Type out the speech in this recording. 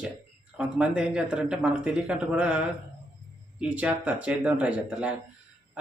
కొంతమంది ఏం చేస్తారంటే మనకు తెలియకుండా కూడా ఈ చేస్తారు, చేద్దాం ట్రై చేస్తారు.